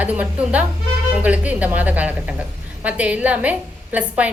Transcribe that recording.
அது மட்டும்தான் உங்களுக்கு இந்த மாத காலகட்டங்கள். மற்ற எல்லாமே ப்ளஸ் பாயிண்ட்.